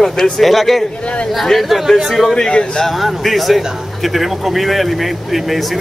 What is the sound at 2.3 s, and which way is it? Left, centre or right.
Speech, left.